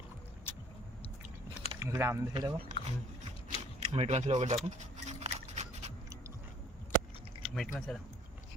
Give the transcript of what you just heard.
इकडे आंबे दाखव, मीठ मसाला वगैरे दाखव, मीठ मसाला.